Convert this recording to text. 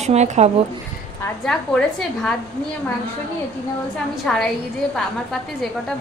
সময় খাবো। আর যা করেছে ভাত নিয়ে মাংস নিয়ে, টিনা বলছে আমি সারাই যে আমার পাতে যে কটা।